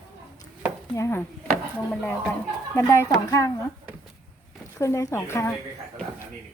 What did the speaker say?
เนี่ยค่ะ ลงบันไดไปบันไดสองข้างเนาะ ขึ้นได้สองข้าง ไปขายตลาดนั้นนี่